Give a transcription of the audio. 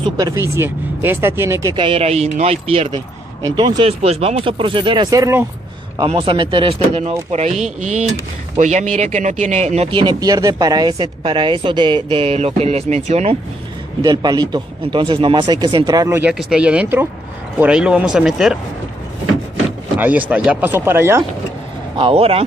Superficie. Esta tiene que caer ahí, no hay pierde. Entonces, pues vamos a proceder a hacerlo. Vamos a meter este de nuevo por ahí y pues ya miré que no tiene pierde para eso de lo que les menciono del palito. Entonces nomás hay que centrarlo ya que esté ahí adentro. Por ahí lo vamos a meter. Ahí está, ya pasó para allá. Ahora.